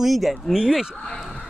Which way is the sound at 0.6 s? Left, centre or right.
Centre.